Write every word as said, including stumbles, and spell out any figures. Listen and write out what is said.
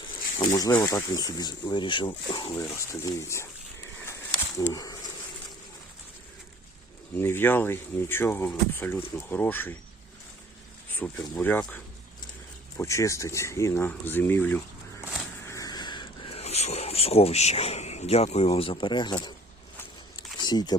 А можливо, так він собі вирішив вирости. Дивіться. Ну, не в'ялий, нічого, абсолютно хороший. Супер буряк. Почистить і на зимівлю в сховище. Дякую вам за перегляд. Сійте.